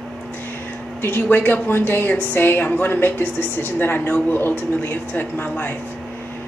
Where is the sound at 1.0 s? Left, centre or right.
Left.